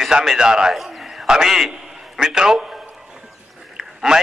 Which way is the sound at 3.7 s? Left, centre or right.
Centre.